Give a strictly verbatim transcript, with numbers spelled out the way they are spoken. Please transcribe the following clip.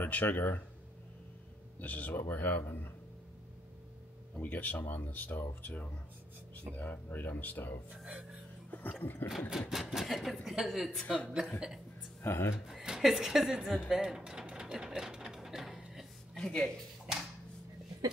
Sugar. This is what we're having. And we get some on the stove too. See that? Right on the stove. It's because it's a vent. Huh? It's because it's a vent. Okay.